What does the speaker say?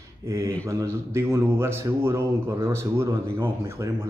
Cuando digo un lugar seguro, un corredor seguro, digamos, mejoremos.